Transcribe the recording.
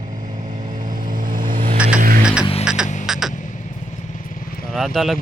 Radha.